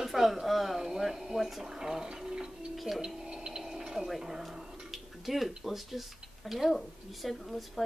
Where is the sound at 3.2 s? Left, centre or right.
Centre.